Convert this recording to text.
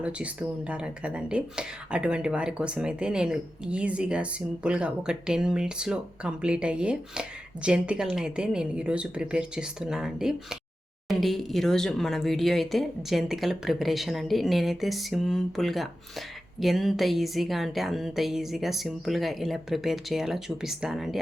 ఆలోచిస్తూ ఉంటారు కదండి. అటువంటి వారి కోసమైతే నేను ఈజీగా సింపుల్గా ఒక 10 మినిట్స్లో కంప్లీట్ అయ్యే జంతికలను అయితే నేను ఈరోజు ప్రిపేర్ చేస్తున్నానండి. ఈరోజు మన వీడియో అయితే జంతికల ప్రిపరేషన్ అండి. నేనైతే సింపుల్గా ఎంత ఈజీగా అంటే అంత ఈజీగా సింపుల్గా ఎలా ప్రిపేర్ చేయాలో చూపిస్తానండి.